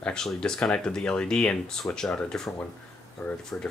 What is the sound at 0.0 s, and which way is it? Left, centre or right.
Speech, centre.